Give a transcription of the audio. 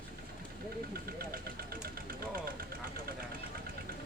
ได้คุยได้อะไรกัน ก็ถามธรรมดา